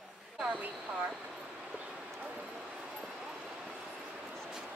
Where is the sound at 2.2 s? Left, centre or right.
Right.